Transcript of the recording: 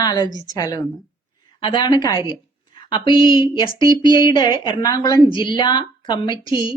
ആലോചിച്ചാലോ എന്ന്. അതാണ് കാര്യം. അപ്പൊ ഈ SDPIയുടെ എറണാകുളം ജില്ലാ കമ്മിറ്റി